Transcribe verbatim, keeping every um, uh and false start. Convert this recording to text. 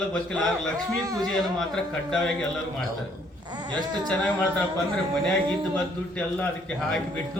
ಗೊತ್ತಿಲ್ಲ, ಆದ್ರೆ ಲಕ್ಷ್ಮೀ ಪೂಜೆಯನ್ನು ಮಾತ್ರ ಕಡ್ಡಾಯವಾಗಿ ಎಲ್ಲರೂ ಮಾಡ್ತಾರೆ. ಎಷ್ಟು ಚೆನ್ನಾಗಿ ಮಾಡ್ತಾರಪ್ಪ ಅಂದ್ರೆ, ಮನ್ಯಾಗ ಇದ್ದ ಬದ್ ದುಡ್ಡು ಎಲ್ಲ ಅದಕ್ಕೆ ಹಾಕಿಬಿಟ್ಟು.